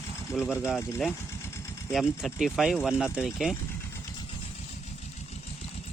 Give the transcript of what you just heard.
ಗುಲ್ಬರ್ಗ ಜಿಲ್ಲೆ. M35 1 ತಳಿಕೆ.